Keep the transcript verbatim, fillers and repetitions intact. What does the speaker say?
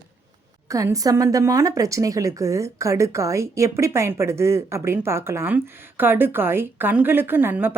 கண் சம்பந்தமான பிரச்சனைகளுக்கு கடுக்காய் எப்படி பயன்படுது அப்படின்னு பார்க்கலாம். கடுக்காய் கண்களுக்கு நன்மை.